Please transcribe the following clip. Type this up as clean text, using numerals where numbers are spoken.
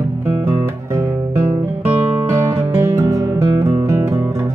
(no speech)